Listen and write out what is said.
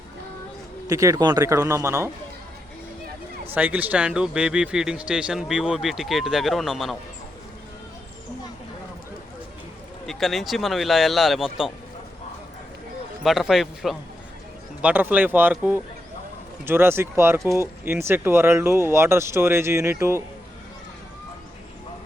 Ticket counter ఇక్కడ ఉన్నాం మనం. Cycle stand, baby feeding station, BOB ticket దగ్గర ఉన్నాం మనం. ఇక్కడ నుంచి మనం ఇలా వెళ్ళాలి మొత్తం. Butterfly park, Jurassic park, insect world, water storage unit.